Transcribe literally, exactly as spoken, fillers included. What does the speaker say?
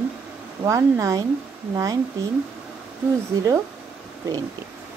One nine nineteen two zero twenty.